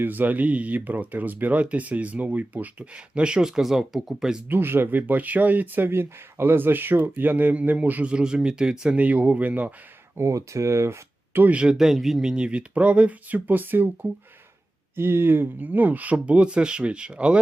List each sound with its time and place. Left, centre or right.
0.0 s speech: right; by 4.4 s centre
4.4 s speech: right
10.2 s speech: right
11.3 s speech: right
11.6 s speech: centre